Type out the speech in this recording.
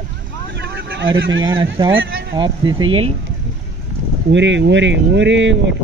அருமையான shot of திசையில். ஒரே ஒரே ஒரே.